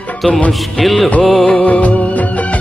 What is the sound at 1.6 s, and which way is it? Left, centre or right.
Music, left.